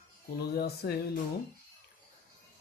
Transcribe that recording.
ক্লোজে আছে হলো।